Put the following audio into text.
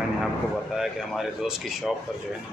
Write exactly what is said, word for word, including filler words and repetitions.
मैंने आपको बताया कि हमारे दोस्त की शॉप पर जो है ना।